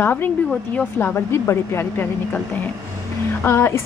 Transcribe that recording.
Flowering भी होती है और फ्लावर भी बड़े प्यारे प्यारे निकलते हैं। इस।